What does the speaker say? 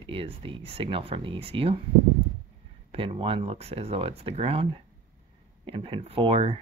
Is the signal from the ECU. Pin 1 looks as though it's the ground, and pin 4